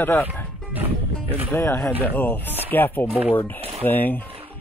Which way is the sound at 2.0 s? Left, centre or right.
Left.